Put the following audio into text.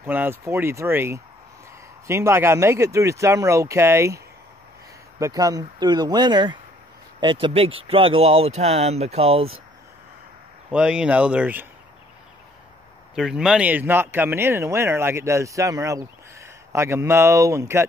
When I was 43. Seems like I make it through the summer okay, but come through the winter, it's a big struggle all the time because, well, you know, there's money is not coming in in the winter like it does summer. I can mow and cut.